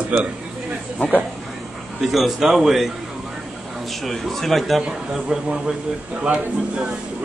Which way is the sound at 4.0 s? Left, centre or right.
Centre.